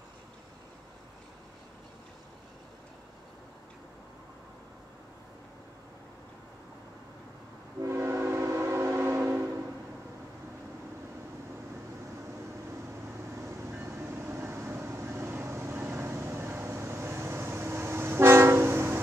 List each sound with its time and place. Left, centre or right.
7.8 s train: right
13.4 s vehicle: right